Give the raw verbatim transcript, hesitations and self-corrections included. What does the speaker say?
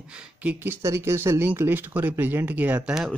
कि किस तरीके से लिंक लिस्ट को रिप्रेजेंट किया जाता है।